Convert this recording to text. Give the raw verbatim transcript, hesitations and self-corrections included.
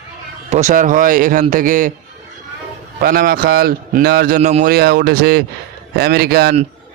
প্রসার হয় এখান থেকে। পানামা খাল নেওয়ার জন্য মরিয়া উঠেছে আমেরিকান।